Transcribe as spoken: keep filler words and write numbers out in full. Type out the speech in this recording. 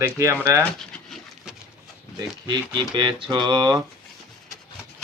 দেখি আমরা, দেখি কি পেয়েছো।